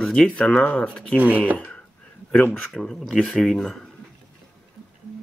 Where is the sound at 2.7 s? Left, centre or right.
Centre.